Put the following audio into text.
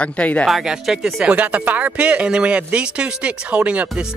I can tell you that. All right, guys, check this out. We got the fire pit, and then we have these two sticks holding up this